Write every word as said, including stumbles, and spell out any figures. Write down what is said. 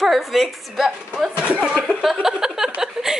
Perfect. What's it called?